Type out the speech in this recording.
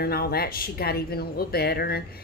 And all that, she got even a little better.